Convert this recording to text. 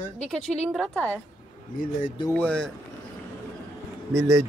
Di che cilindrata è? 1200.